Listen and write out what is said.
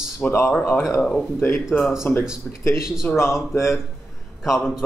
What are open data, some expectations around that, carbon.